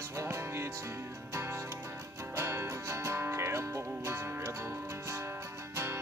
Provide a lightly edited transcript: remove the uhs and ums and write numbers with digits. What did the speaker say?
One gets used by those cowboys and rebels.